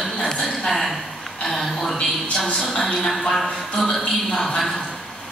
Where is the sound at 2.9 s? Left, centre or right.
Centre.